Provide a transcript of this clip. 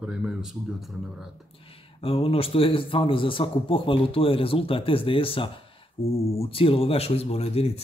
Imaju svugdje otvorena vrata. Ono što je stvarno za svaku pohvalu, to je rezultat SDS-a u cijeloj vašoj izbornoj jedinici.